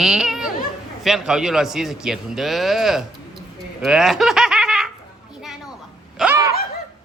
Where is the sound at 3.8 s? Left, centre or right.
Centre.